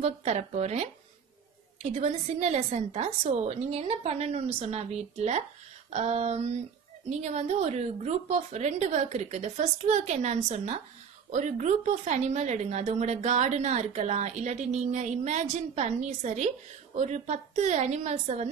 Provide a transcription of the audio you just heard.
Work தரப்போகிறேன். இது வந்து சின்ன லெசன் தான். ஸோ நீங்கள் என்ன பண்ணணும்னு சொன்னால், வீட்டில் நீங்கள் வந்து ஒரு குரூப் ஆஃப் ரெண்டு ஒர்க் இருக்குது. ஃபர்ஸ்ட் ஒர்க் என்னன்னு சொன்னால், ஒரு group of animal எடுங்க. அது உங்களோட கார்டனாக இருக்கலாம், இல்லாட்டி நீங்கள் இமேஜின் பண்ணி சரி ஒரு 10 அனிமல்ஸை வந்து.